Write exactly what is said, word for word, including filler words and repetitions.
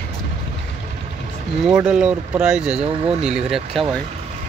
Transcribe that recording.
Model और price है जो वो नहीं लिख रखा भाई।